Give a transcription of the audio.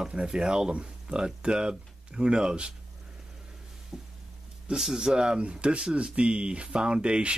If you held them, but who knows? This is the foundation.